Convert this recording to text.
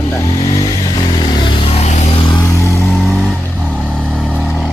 Bentar.